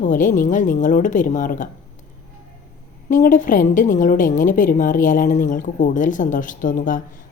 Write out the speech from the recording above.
പോലെ നിങ്ങൾ നിങ്ങളോട് പെരുമാറുക. നിങ്ങളുടെ ഫ്രണ്ട് നിങ്ങളോട് എങ്ങനെ പെരുമാറിയാലാണ് നിങ്ങൾക്ക് കൂടുതൽ സന്തോഷം തോന്നുക?